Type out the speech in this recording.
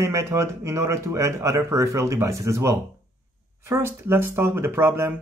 Method in order to add other peripheral devices as well. First, let's start with the problem.